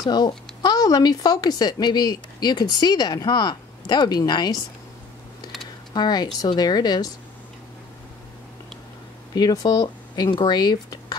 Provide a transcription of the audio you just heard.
So, oh, let me focus it. Maybe you could see then, huh? That would be nice. All right, so there it is. Beautiful engraved.